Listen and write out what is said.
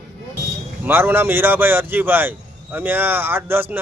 મારું નામ હીરાભાઈ અરજીભાઈ. અમે 8-10ના.